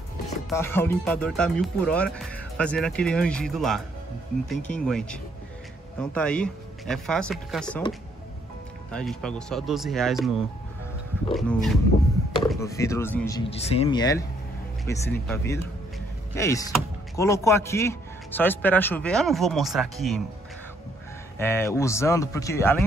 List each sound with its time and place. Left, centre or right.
0.5 s speech: centre
4.8 s speech: centre
8.9 s speech: centre
11.3 s speech: centre
21.4 s speech: centre